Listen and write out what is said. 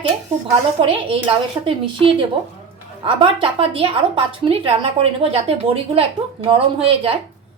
খুব ভালো করে এই লাউয়ের সাথে মিশিয়ে দেব। আবার চাপা দিয়ে আরও 5 মিনিট রান্না করে নেব, যাতে বড়িগুলো একটু নরম হয়ে যায়।